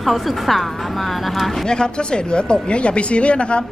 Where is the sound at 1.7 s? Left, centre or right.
Left.